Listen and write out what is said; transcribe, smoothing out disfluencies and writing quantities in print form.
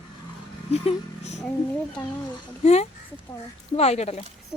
ഇത് വായിലിടല്ലേ.